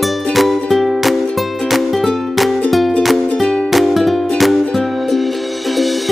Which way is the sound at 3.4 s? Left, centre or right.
Centre.